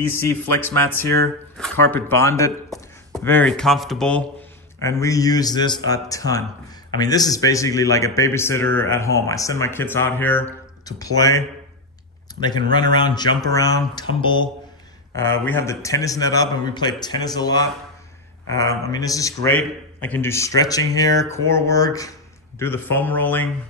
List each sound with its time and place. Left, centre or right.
0.0 s a man's voice: centre